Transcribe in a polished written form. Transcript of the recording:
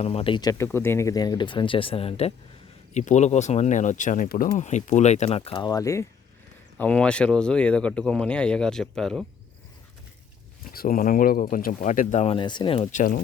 అనమాట. ఈ చెట్టుకు దీనికి డిఫరెన్స్ చేస్తానంటే ఈ పూల కోసమని నేను వచ్చాను. ఇప్పుడు ఈ పూలు అయితే నాకు కావాలి. అమావాస్య రోజు ఏదో కట్టుకోమని అయ్యగారు చెప్పారు. సో మనం కూడా కొంచెం పాటిద్దామనేసి నేను వచ్చాను.